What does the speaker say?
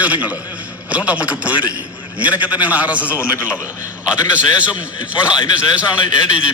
നിങ്ങൾ. അതുകൊണ്ട് നമുക്ക് പേടി. ഇങ്ങനെയൊക്കെ തന്നെയാണ് RSS വന്നിട്ടുള്ളത്. അതിന്റെ ശേഷം ഇപ്പോൾ അതിന്റെ ശേഷമാണ് ADGP.